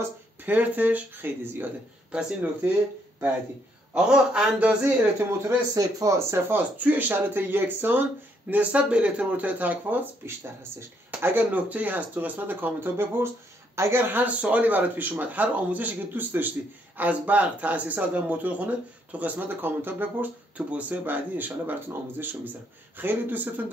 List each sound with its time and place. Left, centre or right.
0.5 s a man's voice: right
2.1 s a man's voice: centre
3.9 s a man's voice: centre
5.8 s speech: right
6.1 s a man's voice: right